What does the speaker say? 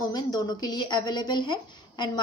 Women दोनों के लिए अवेलेबल है। एंड।